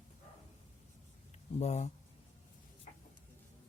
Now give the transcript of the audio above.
বা।